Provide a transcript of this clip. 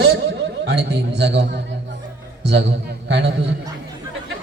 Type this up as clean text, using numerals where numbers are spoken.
2 आणि 3. जागव जागव. काय ना तुझं?